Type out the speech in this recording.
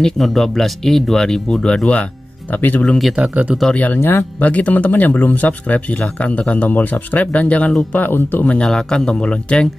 Infinix Note 12i 2022. Tapi sebelum kita ke tutorialnya, bagi teman-teman yang belum subscribe, silahkan tekan tombol subscribe dan jangan lupa untuk menyalakan tombol lonceng.